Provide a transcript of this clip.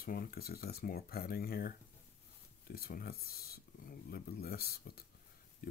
One because it has more padding here. This one has a little bit less, but you